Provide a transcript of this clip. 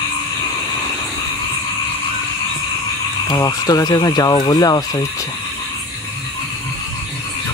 আর অশ্বত্থ গাছের ওখানে যাওয়া বললে আওয়াজটা দিচ্ছে।